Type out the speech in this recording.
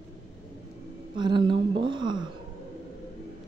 Para não borrar.